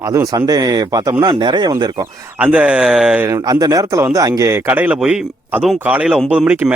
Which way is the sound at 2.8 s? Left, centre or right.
Centre.